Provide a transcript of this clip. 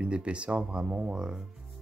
Une épaisseur vraiment.